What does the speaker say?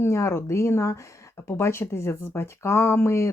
Родина, побачитися з батьками.